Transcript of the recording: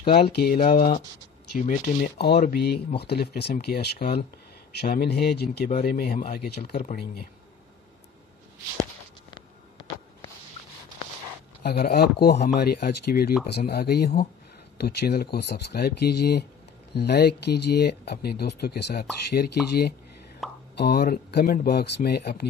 अशकाल के अलावा ज्योमेट्री में और भी मुख्तलिफ़ किस्म के अशकाल शामिल हैं जिनके बारे में हम आगे चलकर पढ़ेंगे। अगर आपको हमारी आज की वीडियो पसंद आ गई हो तो चैनल को सब्सक्राइब कीजिए, लाइक कीजिए, अपने दोस्तों के साथ शेयर कीजिए और कमेंट बॉक्स में अपनी।